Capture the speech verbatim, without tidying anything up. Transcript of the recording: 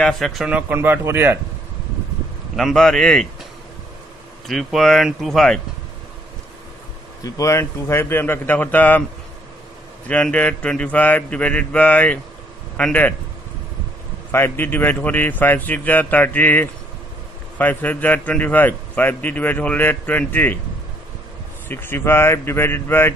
ফ্র্যাকশনও convert করি আর number eight three point two five three point two five আমরা কিতা করতাম three hundred twenty five divided by hundred five the divide করি five six za thirty five five za twenty five five the divide করলে twenty sixty five divided by.